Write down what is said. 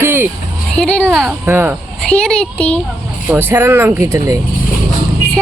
কি? সিরিল নাম। হ্যাঁ। সিরিতি। ও, স্যারের নাম কি তাহলে?